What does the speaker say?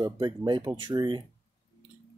A big maple tree.